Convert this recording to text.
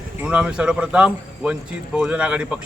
म्हणून आम्ही सर्वप्रथम वंचित बहुजन आघाडी पक्ष.